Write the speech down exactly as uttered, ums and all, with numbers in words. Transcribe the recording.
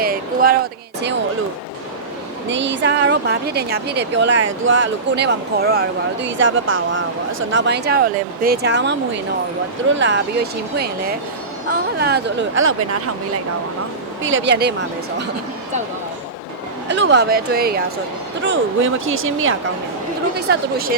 ကိုကတော့သူငယ်ချင်းကိုအဲ့လိုနင်ရည်းစားကတော့ဘာဖြစ်တယ်ညာဖြစ်တယ်ပြောလိုက်ရင် သူကအဲ့လိုကိုနဲ့ပါမခေါ်တော့တာတော့ဘာလို့ သူရည်းစားဘက်ပါသွားတာပေါ့။အဲ့ဆိုနောက်ပိုင်းကျတော့လေဘယ်ကြားမှမဝင်တော့ဘူးပေါ့။သူတို့လာပြီးတော့ရင်ဖွင့်ရင်လည်းအော်ဟလာဆိုအဲ့လိုအဲ့လောက်ပဲနားထောင်ပေးလိုက်တာပေါ့နော်ပြီးလည်းပြန်တဲ့မှာပဲဆို ကြောက်သွားတာပေါ့။ အဲ့လိုပါပဲအတွဲတွေကဆိုသူတို့ဝင်မဖြေရှင်းမိရကောင်းတယ်သူတို့ကိစ္စသူတို့ရှင်း။